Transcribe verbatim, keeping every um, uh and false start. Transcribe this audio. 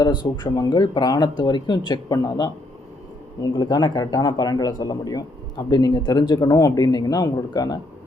சூக்ஷமங்கள் பிராணத்து வரைக்கும் செக் பண்ணால் தான் உங்களுக்கான கரெக்டான பலன்களை சொல்ல முடியும். அப்படி நீங்கள் தெரிஞ்சுக்கணும் அப்படின்னீங்கன்னா உங்களுக்கான.